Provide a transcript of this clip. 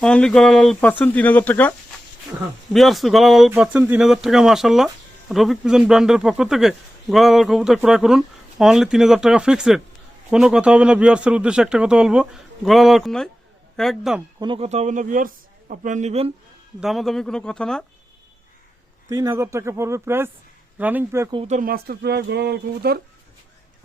Only গলা লাল পাচ্ছেন 3000 টাকা। বিয়ার্স, গলা লাল পাচ্ছেন 3000 টাকা। মাশাল্লাহ, রফিক পিজন ব্র্যান্ডের পক্ষ থেকে গলা লাল কবুতর ক্রয় করুন, অনলি 3000 টাকা ফিক্সড রেট, কোনো কথা হবে না। বিয়ার্সের উদ্দেশ্যে একটা কথা বলবো, গলা লাল নাই, একদম কোনো কথা হবে না। বিয়ার্স, আপনারা নেবেন, দামাদামি কোনো কথা না। 3000 টাকা পড়বে price. Running pair কবুতর, মাস্টার পেয়ার গলা লাল কবুতর।